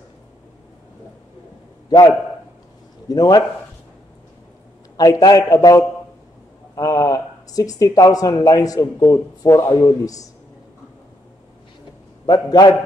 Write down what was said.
God. You know what? I typed about 60,000 lines of code for Aiolis. But God